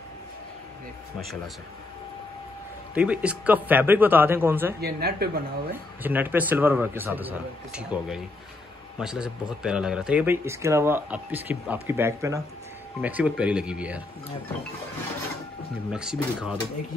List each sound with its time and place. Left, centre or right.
2.9 s speech: centre
4.7 s speech: right
6.0 s speech: centre
15.9 s speech: centre